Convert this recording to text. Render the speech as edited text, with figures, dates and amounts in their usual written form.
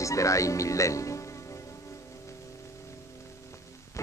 Esisterai millenni.